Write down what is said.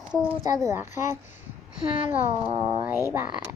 คู่จะเหลือแค่500 บาท